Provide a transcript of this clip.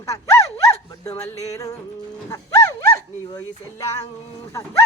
బొడ్డు మల్లేలు నీ పోయి సెల్లా.